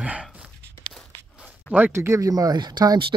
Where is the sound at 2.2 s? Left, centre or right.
Right.